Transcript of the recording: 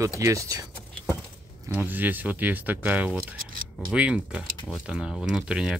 Вот есть, вот здесь вот есть такая вот выемка, вот она, внутренняя.